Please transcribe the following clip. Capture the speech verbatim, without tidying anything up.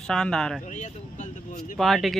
शानदार है पार्टी की।